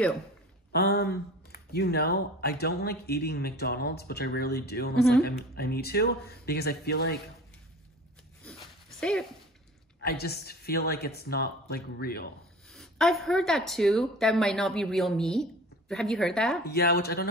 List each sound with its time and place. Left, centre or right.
0.7 s speech: left
10.0 s speech: left
12.7 s speech: centre
16.6 s speech: left